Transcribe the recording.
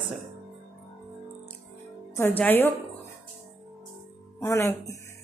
তো যাই হোক, অনেক।